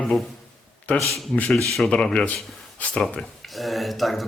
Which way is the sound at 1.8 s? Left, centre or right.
Centre.